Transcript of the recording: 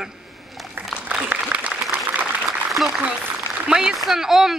9 Mayıs'ın 10.